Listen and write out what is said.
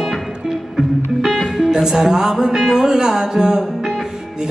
딴 사람은 몰라도.